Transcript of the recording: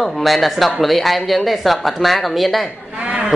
មិនមែនតែស្រុកល្វីអែមយើងទេ ស្រុកអាត្មាក៏មានដែរ។